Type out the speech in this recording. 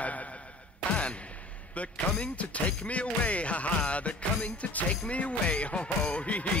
And they're coming to take me away, ha ha. They're coming to take me away, ho ho hee hee.